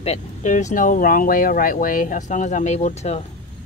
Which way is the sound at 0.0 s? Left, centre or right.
Left.